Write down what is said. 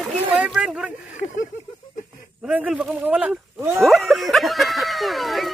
My friend, kurang. Kurang baka makawala.